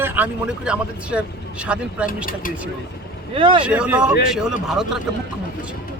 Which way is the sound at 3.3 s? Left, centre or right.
Right.